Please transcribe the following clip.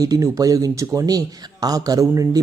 నీటిని ఉపయోగించుకొని ఆ కరువు నుండి.